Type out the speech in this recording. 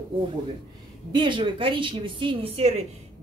Обуви. Бежевый, коричневый, синий, серый.